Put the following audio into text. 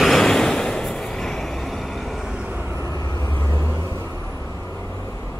(no speech)